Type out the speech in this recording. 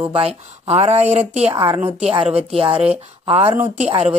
ரூபாய் 6,666 660.